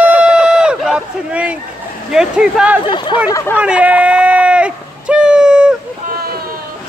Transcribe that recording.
Robson Rink, year 2022.